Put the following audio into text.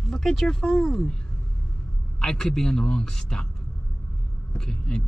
Look at your phone. I could be on the wrong stop. Okay.